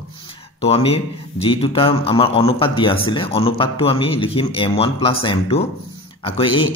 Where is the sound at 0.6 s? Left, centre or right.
Centre.